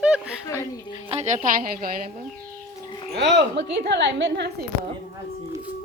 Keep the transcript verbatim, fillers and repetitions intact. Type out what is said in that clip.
บ่เคยอันนี้เด้ อาจจะทายให้ก่อนนะเบิ้ง เอ้า เมื่อกี้เท่าไหร่เม็ดห้าสิบเหรอ เมตรห้าสิบ